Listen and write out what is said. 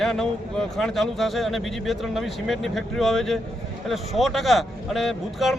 ત્યાં નવું ખાણ ચાલુ થશે અને બીજી બે ત્રણ નવી સિમેન્ટની ફેક્ટરીઓ આવે છે, એટલે 100% અને ભૂતકાળમાં.